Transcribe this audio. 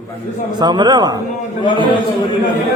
സമരമാ.